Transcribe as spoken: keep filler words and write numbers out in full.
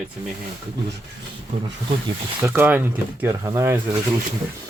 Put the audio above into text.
М'ягенько, дуже хорошо. Тут є підстаканники, такі органайзери зручні.